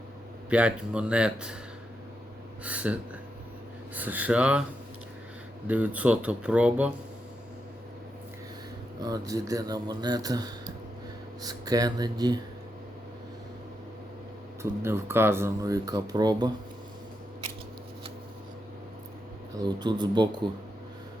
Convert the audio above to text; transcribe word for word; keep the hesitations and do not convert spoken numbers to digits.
П'ять монет С- США, дев'ятсота проба. От єдина монета з Кеннеді. Тут не вказано, яка проба. Але тут збоку.